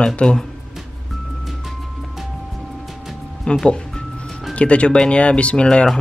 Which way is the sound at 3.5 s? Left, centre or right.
Left.